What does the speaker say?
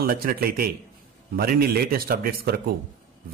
నచ్చినట్లయితే మరిన్ని latest updates కొరకు.